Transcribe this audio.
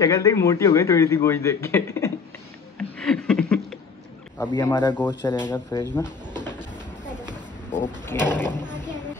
शक्ल देख मोटी हो गई थोड़ी सी गोश्त देख के। अभी हमारा गोश्त चलेगा फ्रिज में। ओके।